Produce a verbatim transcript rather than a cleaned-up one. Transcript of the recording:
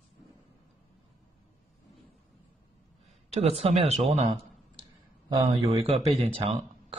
这个侧面的时候呢，嗯，有一个背景墙。